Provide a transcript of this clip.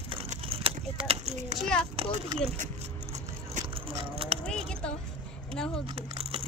Ito, Chia, hold here. Wait, get off. Now hold here.